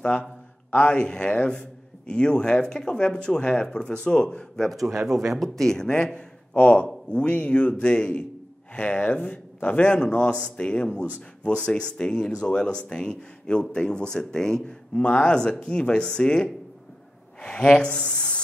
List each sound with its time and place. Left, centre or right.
0.0 s a man's voice: left
4.8 s speech: centre
5.6 s a man's voice: centre
6.5 s a man's voice: left